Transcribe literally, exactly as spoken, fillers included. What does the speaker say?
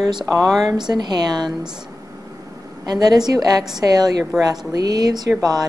Arms and hands, and that as you exhale, your breath leaves your body.